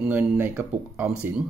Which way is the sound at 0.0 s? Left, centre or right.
Centre.